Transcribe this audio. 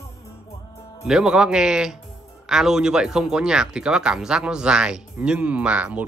Nếu mà các bác nghe alo như vậy không có nhạc thì các bác cảm giác nó dài, nhưng mà một.